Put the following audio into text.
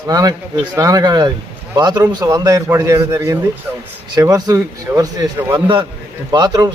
స్నాన బాత్రూమ్స్ 100 ఏర్పాటు చేయడం జరిగింది. షవర్స్ చేసిన 100 బాత్రూమ్స్.